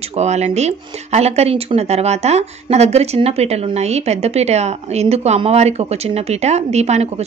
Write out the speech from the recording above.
అలంకరించుకోవాలండి. అలంకరించుకున్న తర్వాత నా దగ్గర చిన్న పీటలు ఉన్నాయి. పెద్ద పీట ఎందుకు, అమ్మవారికి ఒక చిన్న పీట, దీపానికి ఒక